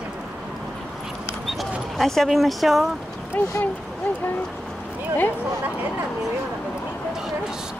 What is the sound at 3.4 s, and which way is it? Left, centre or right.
Speech, left.